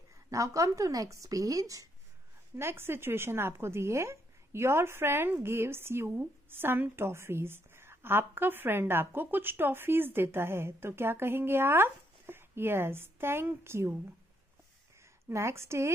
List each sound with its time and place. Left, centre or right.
0.3 s a woman's voice: right
2.5 s speech: right
15.2 s speech: right